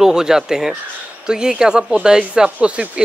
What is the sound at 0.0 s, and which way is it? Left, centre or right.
Speech, centre.